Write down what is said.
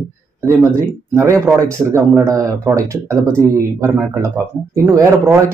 அதே மாதிரி நிறைய ப்ராடக்ட்ஸ் இருக்குது அவங்களோட ப்ராடக்ட். அதை பற்றி வர நாட்களில் பார்ப்போம். இன்னும் வேறு ப்ராடக்ட்.